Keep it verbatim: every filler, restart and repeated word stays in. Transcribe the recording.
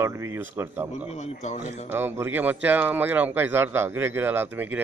बी use करता आमकां. भुरगे मातशे मागीर आमकां विचारता, कितें कितें जाला, तुमी कितें.